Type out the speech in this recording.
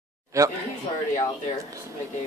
Yep. And he's already out there making.